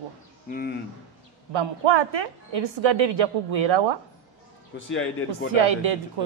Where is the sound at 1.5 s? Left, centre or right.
Right.